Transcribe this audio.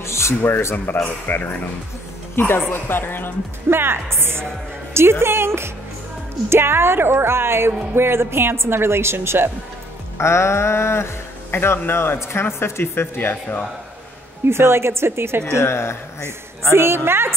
She wears them, but I look better in them. He does look better in them. Max, do you think Dad or I wear the pants in the relationship? I don't know. It's kind of 50-50, I feel. You feel like it's 50-50? Yeah. See, Max